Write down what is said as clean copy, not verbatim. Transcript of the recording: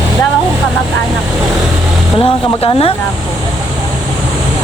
Wala akong kamag-anak po. Wala kang kamag-anak? Wala po.